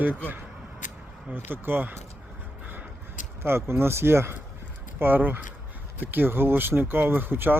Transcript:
Отако. Так, у нас є пару таких глушникових участків.